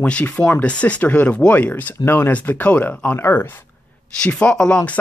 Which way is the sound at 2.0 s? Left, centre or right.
Left.